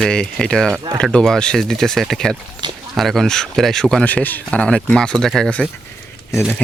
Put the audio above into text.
এটা একটা ডোবা সেচ দিতেছে একটা ক্ষেত, আর এখন প্রায় শুকানো শেষ, আর অনেক মাছও দেখা গেছে। এই দেখেন।